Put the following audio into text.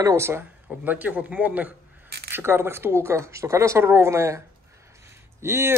Колеса вот на таких вот модных шикарных втулках, что колеса ровные. И